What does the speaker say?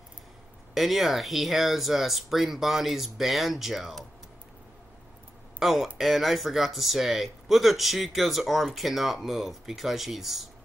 And yeah, he has Springbonnie's banjo. Oh, and I forgot to say, Wither Chica's arm cannot move because she's